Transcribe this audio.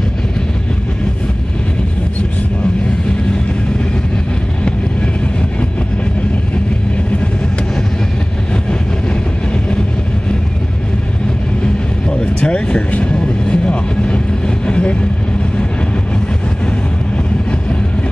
It's not so slow now. Oh, the tankers. Holy cow.